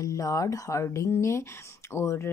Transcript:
Lord Hardinge ने। और।